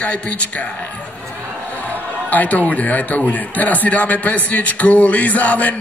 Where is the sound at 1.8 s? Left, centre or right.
Left.